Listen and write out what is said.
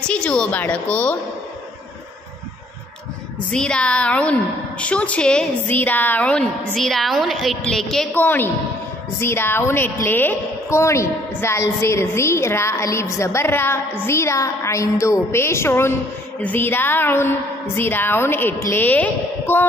પછી જુઓ બાળકો, ઝીરાઉન. શું છે? ઝીરાઉન. ઝીરાઉન એટલે કે કોણી. ઝીરાઉન એટલે કોણી. ઝાલ ઝેર ઝી, રા અલીફ ઝબર રા, ઝીરા, આઈન દો પેશ ઉન, ઝીરાઉન. ઝીરાઉન એટલે કોણી.